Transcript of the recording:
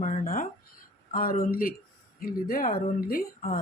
ಮಾಡೋಣ. ಆರೊಂದ್ಲಿ ಇಲ್ಲಿದೆ, ಆರೊಂದ್ಲಿ 6.